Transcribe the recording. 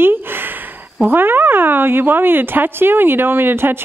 Wow, you want me to touch you and you don't want me to touch